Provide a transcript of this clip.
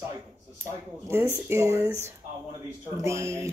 This is the